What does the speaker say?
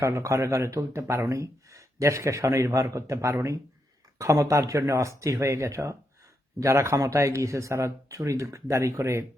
ঘরে ঘরে তুলতে পারোনি, দেশকে স্বনির্ভর করতে পারোনি, ক্ষমতার জন্য অস্থির হয়ে গেছ। যারা ক্ষমতায় গিয়েছে তারা চুরিদারি করে।